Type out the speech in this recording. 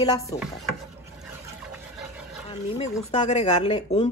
El azúcar. A mí me gusta agregarle un